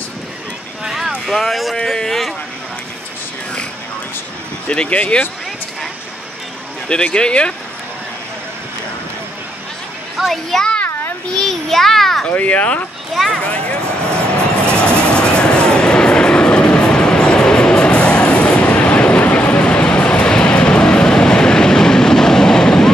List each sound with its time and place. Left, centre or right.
0.8 s a sound: centre
1.2 s a child's voice: centre
1.8 s a sound: centre
4.6 s speech: centre
6.9 s speech: centre
10.1 s a child's voice: centre
12.3 s speech: left
13.1 s a child's voice: centre
13.4 s speech: centre
15.0 s train: centre